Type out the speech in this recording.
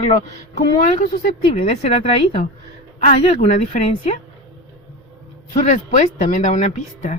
Como algo susceptible de ser atraído. ¿Hay alguna diferencia? Su respuesta me da una pista.